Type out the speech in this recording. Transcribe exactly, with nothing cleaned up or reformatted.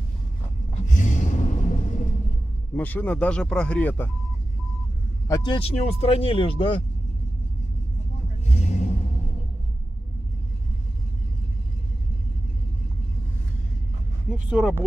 Машина даже прогрета. А течь не устранили ж, да? Ну все работает.